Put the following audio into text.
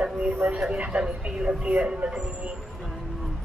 تدمير ملجأ يحتمي فيه الأبرياء المدنيين.